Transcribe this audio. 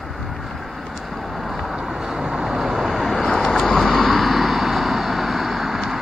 (no speech)